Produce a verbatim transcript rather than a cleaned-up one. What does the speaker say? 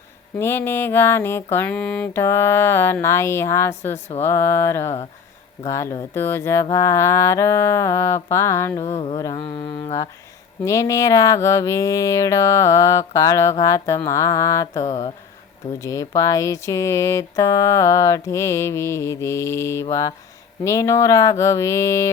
नेने गाणे कंठ नाही हा सुस्वर, घालू तुझ भार पांडुरंगा. नेने राग वेड काळघात मात, तुझे पायी चित्त ठेवी देवा. नेनो राग वेड.